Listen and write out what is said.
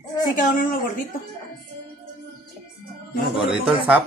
Sí, quedó uno gordito. Gordito el sapo.